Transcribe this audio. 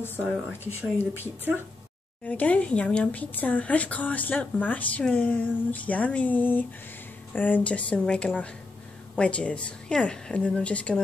So I can show you the pizza. There we go, yum yum pizza. Of course, look, mushrooms, yummy. And just some regular wedges. Yeah, and then I'm just gonna